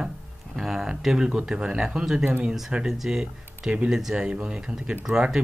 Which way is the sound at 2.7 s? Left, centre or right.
Centre.